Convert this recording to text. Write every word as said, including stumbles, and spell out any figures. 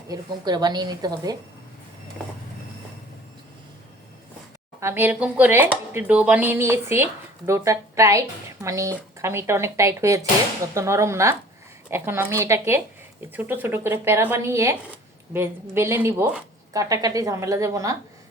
এরকম করে বানিয়ে নিতে হবে। আমি এরকম করে একটি ডো বানিয়ে নিয়েছি। ডোটা টাইট, মানে খামিটা অনেক টাইট হয়েছে, অত নরম না। এখন আমি এটাকে ছোট ছোট করে প্যারা বানিয়ে বেলে নিব। কাটাকাটি ঝামেলা যাব না।